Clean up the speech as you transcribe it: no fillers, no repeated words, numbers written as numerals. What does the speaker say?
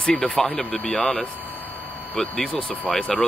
Seem to find them, to be honest. But these will suffice. I'd